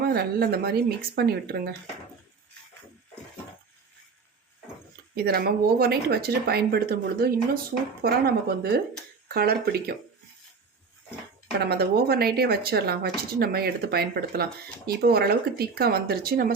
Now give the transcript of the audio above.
நல்லா இந்த மாதிரி மிக்ஸ் பண்ணி விட்டுருங்க. இதை நம்ம ஓவர் நைட் வச்சுட்டு பயன்படுத்தும் பொழுது இன்னும் சூப்பராக நமக்கு வந்து கலர் பிடிக்கும். இப்போ நம்ம அந்த ஓவர் நைட்டே வச்சிடலாம். வச்சுட்டு நம்ம எடுத்து பயன்படுத்தலாம். இப்போ ஓரளவுக்கு திக்காக வந்துருச்சு. நம்ம